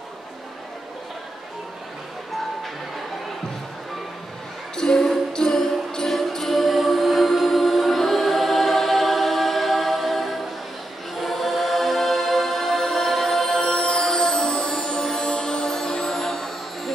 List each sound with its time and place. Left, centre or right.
4.7 s music: centre
6.1 s music: centre